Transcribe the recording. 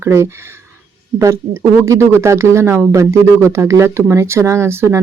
ಕಡೆ ಹೋಗಿದ್ದು ಗೊತ್ತಾಗ್ಲಿಲ್ಲ, ನಾವು ಬಂದಿದ್ದು ಗೊತ್ತಾಗ್ಲಿಲ್ಲ. ತುಂಬಾನೇ ಚೆನ್ನಾಗಿ ಅನಿಸ್ತು.